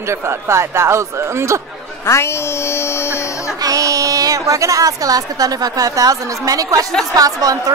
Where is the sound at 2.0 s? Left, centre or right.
Left.